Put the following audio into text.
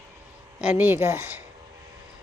อันนี้ก็